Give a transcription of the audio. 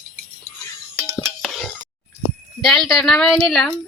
ডালটা নামাই নিলাম।